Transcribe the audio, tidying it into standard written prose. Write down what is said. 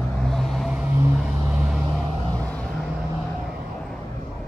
(no speech)